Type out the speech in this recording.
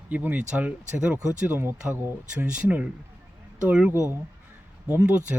이분이 잘 제대로 걷지도 못하고 전신을 떨고 몸도